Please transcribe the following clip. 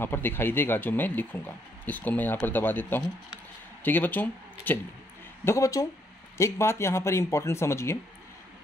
पर दिखाई देगा जो मैं लिखूंगा। इसको मैं यहाँ पर दबा देता हूँ। ठीक है बच्चों, चलिए देखो बच्चों, एक बात यहाँ पर इंपॉर्टेंट समझिए।